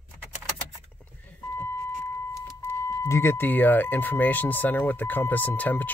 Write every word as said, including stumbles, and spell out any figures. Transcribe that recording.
You get the uh, information center with the compass and temperature.